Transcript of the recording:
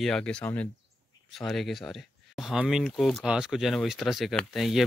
ये आगे सामने सारे के सारे। हम इनको घास को जो है ना वो इस तरह से करते हैं। ये।